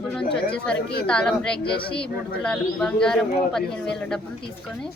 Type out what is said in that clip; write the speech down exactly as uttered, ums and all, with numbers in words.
నుంచి వచ్చేసరికి తాళం బ్రేక్ చేసి మూడు తులాలు బంగారము, పదిహేను వేల డబ్బులు తీసుకొని.